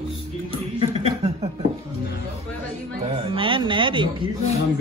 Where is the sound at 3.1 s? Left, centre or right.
Right.